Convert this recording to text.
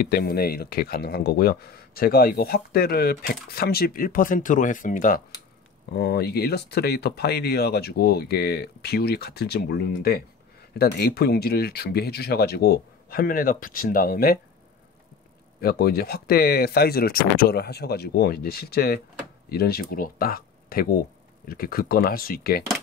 때문에 이렇게 가능한 거고요. 제가 이거 확대를 131%로 했습니다. 이게 일러스트레이터 파일이어 가지고 이게 비율이 같을지 모르는데 일단 A4 용지를 준비해 주셔가지고 화면에다 붙인 다음에 그래갖고 이제 확대 사이즈를 조절을 하셔가지고 이제 실제 이런 식으로 딱 대고 이렇게 긋거나 할 수 있게.